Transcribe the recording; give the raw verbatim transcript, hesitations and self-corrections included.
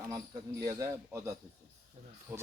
আমার কাছে নিয়ে যায়, অজাত হয়েছে।